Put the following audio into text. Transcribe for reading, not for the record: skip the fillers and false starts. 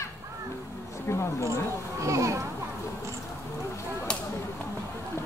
好きなんだね。